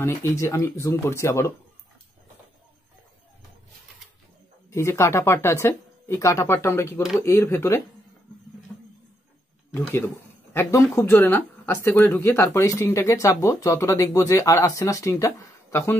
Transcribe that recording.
মানে এই যে আমি জুম করছি আবারও, এই যে কাটা পার্টটা আছে, এই কাটা পার্টটা আমরা কি করব, এর ভেতরে ঢুকিয়ে দেবো। একদম খুব জোরে না, আস্তে করে ঢুকিয়ে তারপরে স্ট্রিংটাকে চাপবো, যতটা দেখবো যে আর আসছে না স্ট্রিংটা, তখন।